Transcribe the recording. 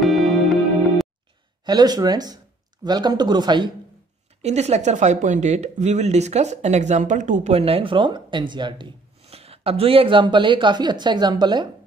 Hello students, welcome to Gurufy. In this lecture 5.8 we will discuss an example 2.9 from NCERT. अब जो ये example है काफ़ी अच्छा एग्जाम्पल है।